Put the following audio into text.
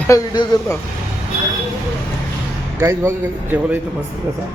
Video करतो. Guys, बघा, जेवला इथं मस्त कसा.